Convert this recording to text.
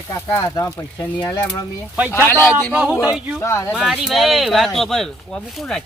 કાકા, તમે પૈસા નહીં આલે હમણાં મેં. પૈસા તો આલ્યા આપણો શું થઈ ગયું? તો આલે ધમકી મારી ભાઈ વાત તો ભાઈ ઓબુ કોણ રાખે?